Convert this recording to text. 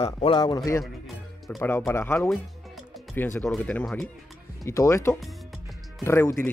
Hola, buenos días. Preparado para Halloween. Fíjense todo lo que tenemos aquí. Y todo esto reutilizado.